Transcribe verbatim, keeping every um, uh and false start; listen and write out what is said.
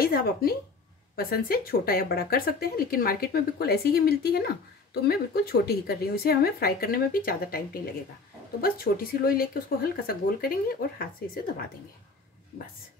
आप अपनी पसंद से छोटा या बड़ा कर सकते हैं, लेकिन मार्केट में बिल्कुल ऐसी ही मिलती है ना, तो मैं बिल्कुल छोटी ही कर रही हूँ। इसे हमें फ्राई करने में भी ज़्यादा टाइम नहीं लगेगा। तो बस छोटी सी लोई लेके उसको हल्का सा गोल करेंगे और हाथ से इसे दबा देंगे, बस।